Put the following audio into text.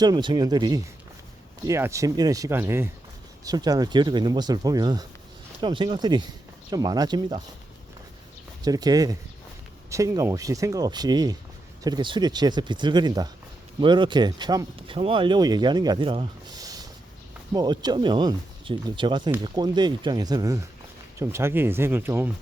젊은 청년들이 이 아침 이런 시간에 술잔을 기울이고 있는 모습을 보면 좀 생각들이 좀 많아집니다. 저렇게 책임감 없이 생각 없이 저렇게 술에 취해서 비틀거린다, 뭐 이렇게 폄하하려고 얘기하는 게 아니라, 뭐 어쩌면 저 같은 이제 꼰대 입장에서는 좀 자기 인생을 좀